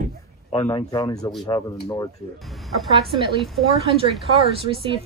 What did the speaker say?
Our 9 counties that we have in the north here. Approximately 400 cars received